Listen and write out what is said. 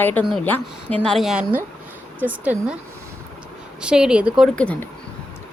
ആയിട്ടൊന്നുമില്ല, എന്നാലും ഞാനൊന്ന് ജസ്റ്റ് ഒന്ന് ഷെയ്ഡ് ചെയ്ത് കൊടുക്കുന്നുണ്ട്.